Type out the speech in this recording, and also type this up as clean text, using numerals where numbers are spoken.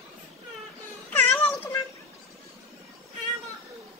கால் வலிக்குமா?